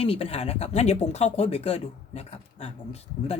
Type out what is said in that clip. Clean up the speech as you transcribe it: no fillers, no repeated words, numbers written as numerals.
มีปัญหานะครับ งั้นเดี๋ยวผมเข้า Code Breaker ดูนะครับผมตอน